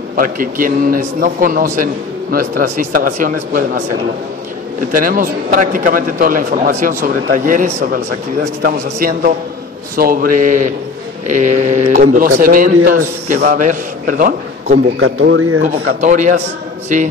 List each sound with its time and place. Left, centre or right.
0.1 s a man's voice: right
4.9 s a man's voice: right
15.0 s speech: right
15.6 s a man's voice: right